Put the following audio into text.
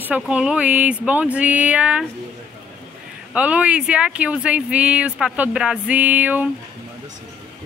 Estou com o Luiz, bom dia. Ô Luiz, e aqui os envios para todo o Brasil? Manda sim.